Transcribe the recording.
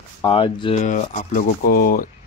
आज आप लोगों को।